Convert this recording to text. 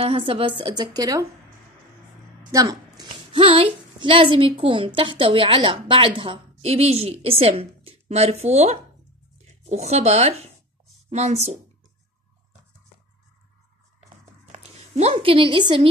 هسه بس أتذكره. تمام، هاي لازم يكون تحتوي على بعدها بيجي اسم مرفوع وخبر منصوب. ممكن الاسم.